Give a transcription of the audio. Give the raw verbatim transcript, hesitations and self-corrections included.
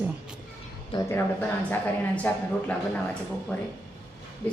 તો અત્યારે આપણે બનાવવાનું શાક, રીંગણાના શાકના રોટલા બનાવવા છે બપોરે.